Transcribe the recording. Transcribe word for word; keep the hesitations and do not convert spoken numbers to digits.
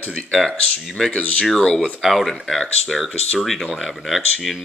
To the x. You make a zero without an x there, because thirty don't have an x. You